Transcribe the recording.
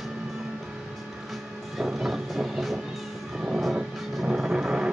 (no speech)